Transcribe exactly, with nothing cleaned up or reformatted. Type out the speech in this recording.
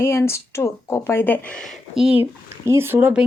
ಅಷ್ಟು ಕೋಪ ಇದೆ. ಈ ಈ ಸುಡೋ.